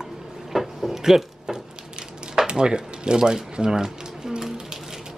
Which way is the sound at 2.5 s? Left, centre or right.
Right.